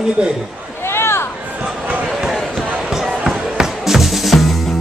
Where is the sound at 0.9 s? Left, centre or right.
Left.